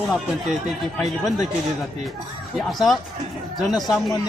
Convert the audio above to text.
आपण ते त्यांची फाईल बंद केली जाते. हे असा जनसामान्य.